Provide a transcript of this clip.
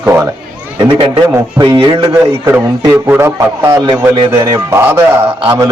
ఎందుకంటే 30 ఏళ్లుగా ఇక్కడ ఉంటే కూడా పట్టాలు ఇవ్వలేదనే బాధ ఆమెలో.